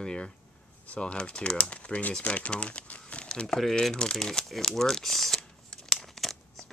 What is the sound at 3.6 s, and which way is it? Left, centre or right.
Speech, centre.